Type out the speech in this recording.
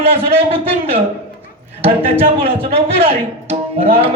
मुलाचं नाव मुकुंद आणि त्याच्या मुलाचं नाव मुरारी. राम.